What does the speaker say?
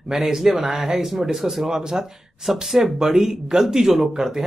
मैंने इसलिए बनाया है, इसमें डिस्कस करूंगा आपके साथ सबसे बड़ी गलती जो लोग करते हैं।